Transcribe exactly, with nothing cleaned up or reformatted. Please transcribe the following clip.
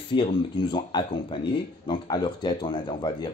Firmes qui nous ont accompagnés. Donc à leur tête, on a, on va dire.